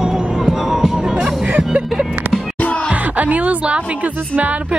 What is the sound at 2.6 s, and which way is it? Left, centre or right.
Music, left.